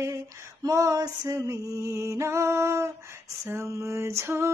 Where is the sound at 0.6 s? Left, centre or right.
Right.